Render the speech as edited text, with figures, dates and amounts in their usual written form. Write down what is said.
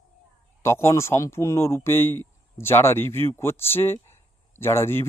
তখন সম্পূর্ণরূপেই যারা রিভিউ করছে, যারা রিভিউ।